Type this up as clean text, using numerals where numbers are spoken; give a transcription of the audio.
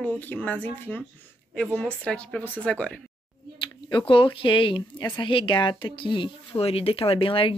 Look, mas enfim, eu vou mostrar aqui pra vocês agora. Eu coloquei essa regata aqui, florida, que ela é bem larguinha.